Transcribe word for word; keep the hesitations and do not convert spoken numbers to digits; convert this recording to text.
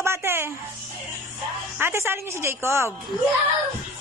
Ate. Ate, sali niyo si Jacob. No!